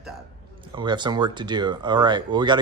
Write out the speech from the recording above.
That. We have some work to do. All right, well, we got to